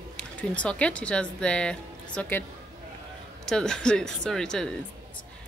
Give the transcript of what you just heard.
Twin socket. It has the socket. Sorry, it has,